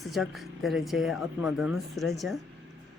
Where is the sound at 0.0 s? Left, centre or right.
Centre.